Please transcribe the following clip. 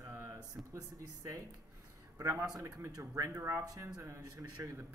simplicity's sake. But I'm also going to come into render options, and I'm just going to show you the